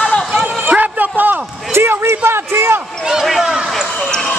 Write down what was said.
Grab the ball. Tia, rebound, Tia.